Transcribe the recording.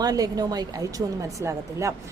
ലേഖനവുമായി അയച്ചുവെന്ന് മനസ്സിലാകത്തില്ല.